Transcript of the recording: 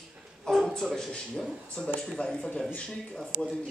Auch um zu recherchieren. Zum Beispiel war Eva Glawischnig vor dem